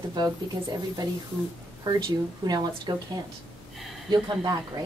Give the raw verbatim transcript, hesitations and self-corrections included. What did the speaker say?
The Vogue because everybody who heard you, who now wants to go, can't. You'll come back, right?